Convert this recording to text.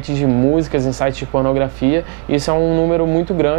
De músicas, em sites de pornografia. Isso é um número muito grande.